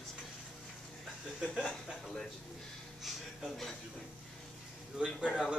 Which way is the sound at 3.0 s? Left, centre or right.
Centre.